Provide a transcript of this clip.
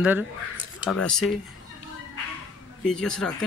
अंदर आप ऐसे पेचकस रख के।